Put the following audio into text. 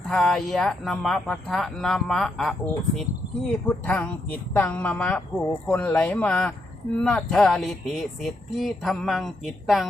ทายะนะมะ พุทธะนะมะอะอุ สิทธิพุทธัง จิตตังมะมะ ผู้คนไหลมา นะชาลิติ สิทธิธัมมัง จิตตัง